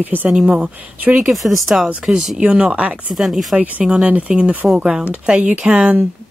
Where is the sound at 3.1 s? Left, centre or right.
Centre.